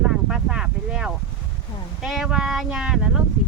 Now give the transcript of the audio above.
ล้างปราสาทไปแล้ว ค่ะ แต่ว่าย่าน่ะเราสิ